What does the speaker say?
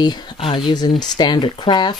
Using standard craft.